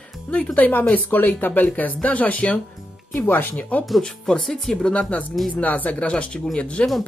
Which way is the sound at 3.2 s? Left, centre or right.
Left.